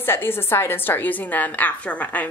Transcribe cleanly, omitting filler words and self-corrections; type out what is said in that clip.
Set these aside and start using them after I'm